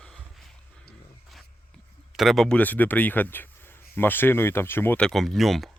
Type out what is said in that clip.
Треба буде сюди приїхати машиною там, чи мотиком днем.